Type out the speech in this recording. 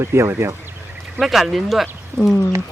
ไม่เปรี้ยวไม่เปรี้ยว ไม่กัดลิ้นด้วย อืม